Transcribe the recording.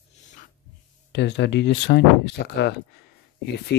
There's the Adidas sign. It's like a, you feel.